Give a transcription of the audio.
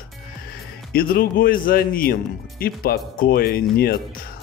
И другой за ним, и покоя нет.